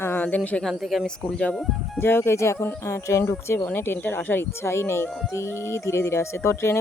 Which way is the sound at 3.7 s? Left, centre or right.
Left.